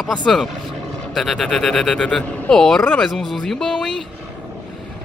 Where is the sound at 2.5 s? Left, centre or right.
Centre.